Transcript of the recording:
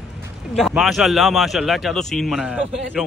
माशाल्लाह माशाल्लाह, क्या तो सीन बनाया है।